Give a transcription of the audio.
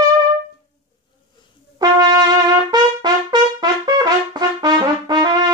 (no speech)